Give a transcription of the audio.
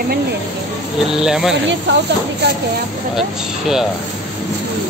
Lemon लेंगे। ये lemon है, ये साउथ अफ्रीका के हैं, आपको पता है? अच्छा।